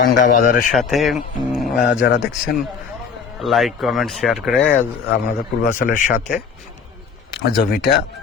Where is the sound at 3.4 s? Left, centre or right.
Centre.